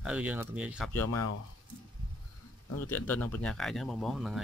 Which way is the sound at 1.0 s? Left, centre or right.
Left.